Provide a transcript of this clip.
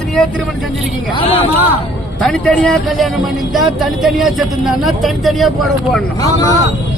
திருமணம் செஞ்சிருக்கீங்க. தனித்தனியா கல்யாணம் பண்ணிருந்தா தனித்தனியா செத்துருந்தான்னா தனித்தனியா போடணும்.